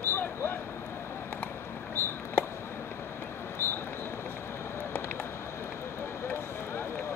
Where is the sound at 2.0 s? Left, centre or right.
Left.